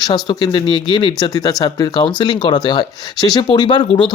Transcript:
স্বাস্থ্যকেন্দ্রে নিয়ে গিয়ে নির্যাতিতা ছাত্রীর কাউন্সেলিং করাতে হয়। শেষে পরিবার গুণধর।